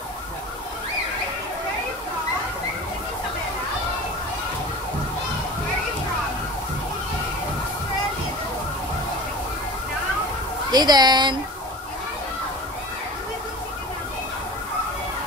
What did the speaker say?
Where are you from? Isabela? Where are you from? Australia. Now, Jaden.